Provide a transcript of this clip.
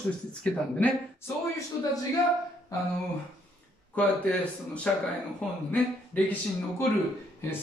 としてつけたんでね、そういう人たちがこうやってその社会の本にね、歴史に残る。